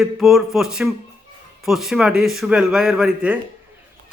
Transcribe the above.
পশ্চিমাটি সুবেল ভাইয়ের বাড়িতে।